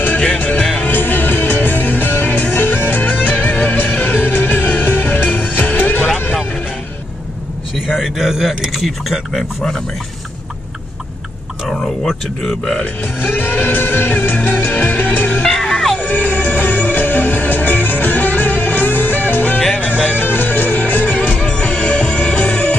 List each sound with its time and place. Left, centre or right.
0.2 s music: left
7.8 s speech: centre
11.6 s a sound: centre
12.8 s speech: left
15.4 s music: centre
16.0 s music: left
21.4 s music: left